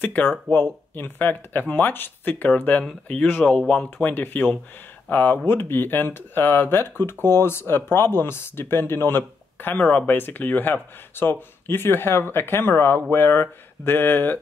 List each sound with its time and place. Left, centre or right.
0.0 s speech: left
3.4 s speech: centre
4.0 s speech: left